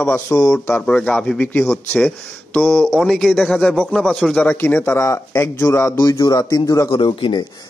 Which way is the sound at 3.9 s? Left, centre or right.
Centre.